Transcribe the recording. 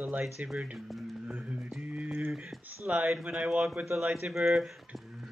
The lightsaber, do, do, slide when I walk with the lightsaber. Do.